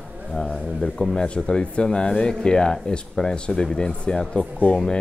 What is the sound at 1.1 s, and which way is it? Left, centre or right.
Speech, left.